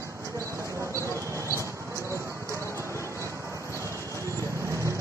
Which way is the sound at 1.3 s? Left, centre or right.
Right.